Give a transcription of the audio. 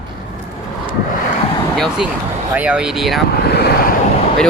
เลี้ยวซิ่งไฟ LED นะครับ ไปดู